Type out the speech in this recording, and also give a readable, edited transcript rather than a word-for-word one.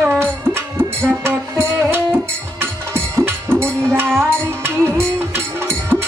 জগতে পরিবার কি।